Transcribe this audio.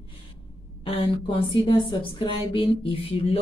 And consider subscribing if you love.